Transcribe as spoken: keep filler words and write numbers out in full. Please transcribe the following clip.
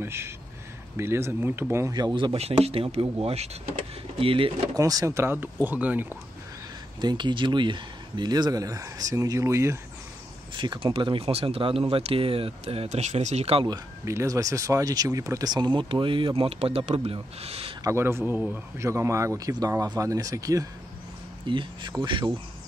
Beleza? Muito bom, já usa bastante tempo, eu gosto. E ele é concentrado orgânico. Tem que diluir, beleza, galera? Se não diluir, fica completamente concentrado, não vai ter é, transferência de calor, beleza? Vai ser só aditivo de proteção do motor e a moto pode dar problema. Agora eu vou jogar uma água aqui, vou dar uma lavada nesse aqui e ficou show.